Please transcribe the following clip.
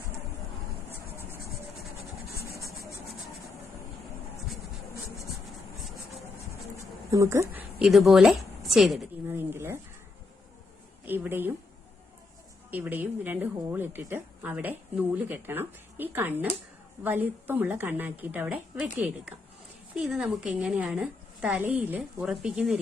നമുക്ക് ഇതുപോലെ ചെയ്തെടുക്കുന്നതെങ്കിൽ ഇവിടെയും ഇവിടെയും രണ്ട് ഹോൾ ഇട്ടിട്ട് അവിടെ നൂല് കെട്ടണം. ഈ കണ്ണ് വലിപ്പമുള്ള കണ്ണാക്കിയിട്ട് അവിടെ വെട്ടിയെടുക്കാം. ഇനി ഇത് നമുക്ക് എങ്ങനെയാണ് തലയിൽ ഉറപ്പിക്കുന്ന